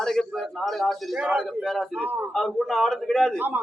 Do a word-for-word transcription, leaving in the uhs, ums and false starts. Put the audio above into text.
நாடக பே- நாடக ஆசிரியர், நாடக பேராசிரியர். அவர் கூட நான் ஆடுறது கிடையாது. ஆமா.